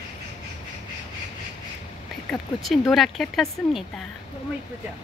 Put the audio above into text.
백합꽃이 노랗게 폈습니다. 너무 이쁘죠?